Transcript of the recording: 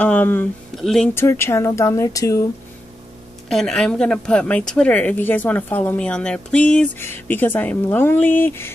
link to her channel down there too. And I'm gonna put my Twitter if you guys want to follow me on there, please, because I am lonely.